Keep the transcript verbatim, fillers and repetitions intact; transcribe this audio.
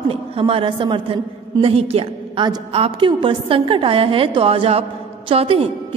हमारा समर्थन नहीं किया। आज आपके ऊपर संकट आया है तो आज आप चाहते हैं कि।